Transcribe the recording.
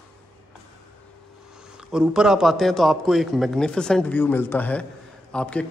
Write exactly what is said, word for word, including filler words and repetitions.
और ऊपर आप आते हैं तो आपको एक मैग्निफिसेंट व्यू मिलता है आपके।